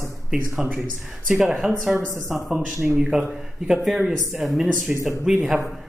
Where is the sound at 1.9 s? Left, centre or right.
Right.